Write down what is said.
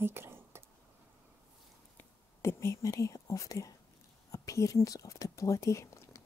Ground. The memory of the appearance of the bloody.